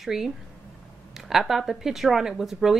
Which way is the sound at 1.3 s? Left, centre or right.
Centre.